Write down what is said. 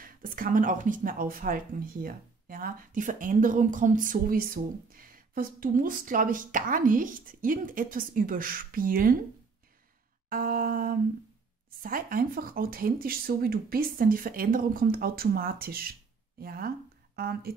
Das kann man auch nicht mehr aufhalten hier. Ja, die Veränderung kommt sowieso. Du musst, glaube ich, gar nicht irgendetwas überspielen. Sei einfach authentisch, so wie du bist, denn die Veränderung kommt automatisch. Ja, it